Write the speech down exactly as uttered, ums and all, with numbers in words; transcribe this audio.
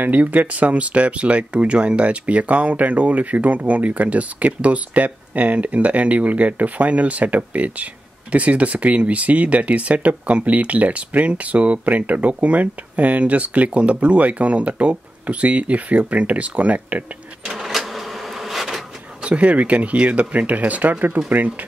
And you get some steps like to join the H P account and all. If you don't want, you can just skip those steps, and in the end you will get a final setup page. This is the screen we see, that is setup complete, let's print. So print a document and just click on the blue icon on the top to see if your printer is connected. So here we can hear the printer has started to print.